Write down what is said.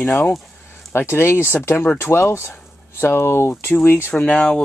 You know, like today is September 12th, so 2 weeks from now will